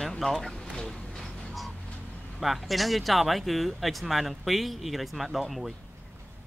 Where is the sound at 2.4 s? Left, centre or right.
Centre.